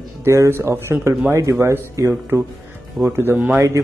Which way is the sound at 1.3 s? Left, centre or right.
Right.